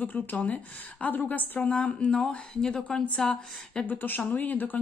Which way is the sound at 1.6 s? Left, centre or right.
Left.